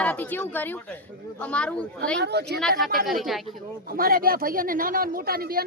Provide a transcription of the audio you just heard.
અમારાથી જેવું કર્યું, અમારું લઈ એમના ખાતે કરી નાખ્યું. અમારે બે ભાઈઓને, નાના અને મોટાની બેન.